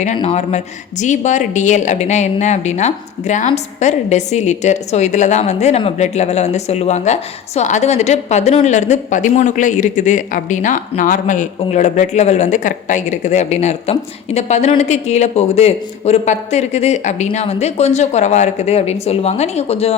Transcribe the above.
அப்படின்னா normal. G/dL அப்படின்னா என்ன அப்படின்னா grams per decilitre. So இதில் தான் வந்து நம்ம பிளட் லெவலை வந்து சொல்லுவாங்க. ஸோ அது வந்துட்டு 11லேருந்து 13க்குள்ளே இருக்குது அப்படின்னா நார்மல், உங்களோட பிளட் லெவல் வந்து கரெக்டாக இருக்குது அப்படின்னு அர்த்தம். இந்த 11க்கு கீழே போகுது, ஒரு 10 இருக்குது அப்படின்னா வந்து கொஞ்சம் குறவாக இருக்குது அப்படின்னு சொல்லுவாங்க. நீங்கள் கொஞ்சம்